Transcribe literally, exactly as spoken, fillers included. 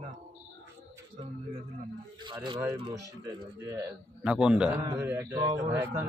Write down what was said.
আরে ভাই, মসজিদের ওই যে না কোনটা? ধরে একটা একটা ভাই।